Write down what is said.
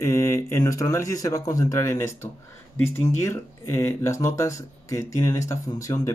En nuestro análisis se va a concentrar en esto, distinguir las notas que tienen esta función de